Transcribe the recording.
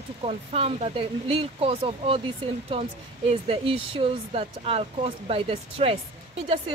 To confirm that the real cause of all these symptoms is the issues that are caused by the stress.